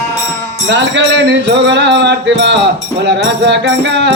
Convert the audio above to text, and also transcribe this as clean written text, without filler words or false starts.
నాలుకలేని జోగల వార్తివా పొల రాజా Ganga.